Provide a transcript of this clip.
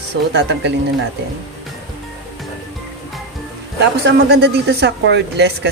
So, tatanggalin na natin. Tapos, ang maganda dito sa cordless.